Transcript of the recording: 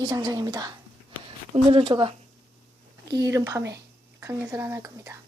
이장장입니다. 오늘은 제가 이 이른 밤에 강연을 안 할 겁니다.